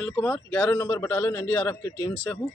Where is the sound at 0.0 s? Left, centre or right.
Centre.